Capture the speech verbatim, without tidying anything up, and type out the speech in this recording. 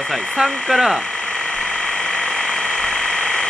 さい。さんから。